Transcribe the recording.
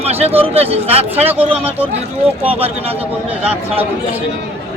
মাসে গরু বেশি, জাত ছাড়া গরু আমার গরু ভিডিও কয়া পারবে না যে গরু জাত ছাড়া গরু বেশি।